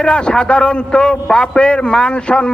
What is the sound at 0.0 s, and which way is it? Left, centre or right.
A man's voice, left.